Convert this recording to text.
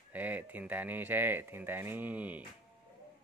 Sik, dinteni, sik, dinteni.